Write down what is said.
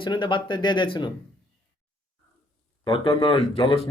শুনো তো বাচ্চা দিয়ে দিয়েছিল। টাকা নাই, জ্বালাস।